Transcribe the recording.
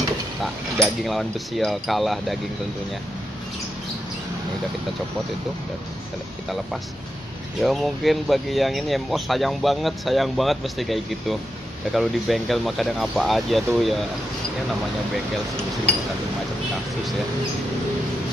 Tak daging lawan besi ya kalah daging tentunya. Ini udah kita copot itu dan kita lepas. Ya mungkin bagi yang ini ya, oh sayang banget mesti kayak gitu. Ya kalau di bengkel mah kadang apa aja tuh ya, ya namanya bengkel 1001 macam kasus ya.